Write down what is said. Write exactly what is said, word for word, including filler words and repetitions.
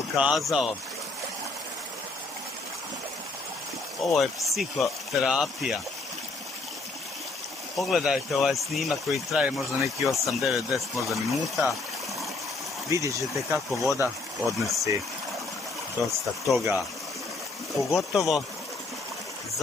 Kazao. Ovo je psihoterapija. Pogledajte ovaj snimak koji traje možda neki osam, devet, deset možda minuta. Vidjet ćete kako voda odnese dosta toga. Pogotovo.